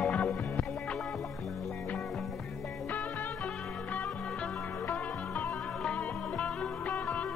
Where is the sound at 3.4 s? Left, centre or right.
Centre.